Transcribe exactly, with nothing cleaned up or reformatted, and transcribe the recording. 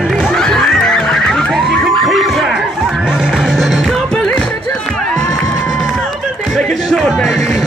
You can, you can keep that. Make it short, baby.